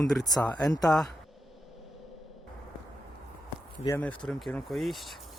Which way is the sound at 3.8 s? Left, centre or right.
Centre.